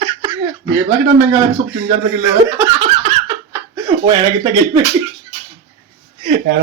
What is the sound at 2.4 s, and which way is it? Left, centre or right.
Laughter, centre.